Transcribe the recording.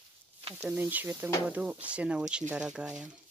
Это нынче в этом году сено очень дорогая.